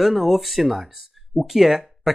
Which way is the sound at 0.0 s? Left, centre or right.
Centre.